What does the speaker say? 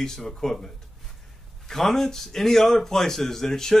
Piece of equipment. Comments? Any other places that it should?